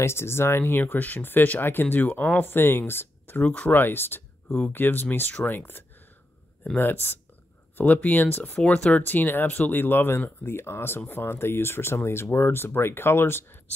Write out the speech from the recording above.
Nice design here, Christian Fish. I can do all things through Christ who gives me strength. And that's Philippians 4:13. Absolutely loving the awesome font they use for some of these words, the bright colors.